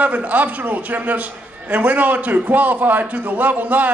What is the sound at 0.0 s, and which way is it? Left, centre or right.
A man's voice, right.